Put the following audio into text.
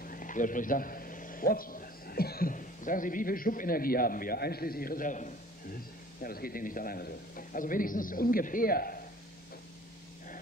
Wer spricht da? Watson. Sagen Sie, wie viel Schubenergie haben wir, einschließlich Reserven? Ja, das geht Ihnen nicht alleine so. Also wenigstens ungefähr.